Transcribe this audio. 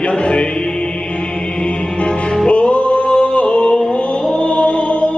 Thei. Oh.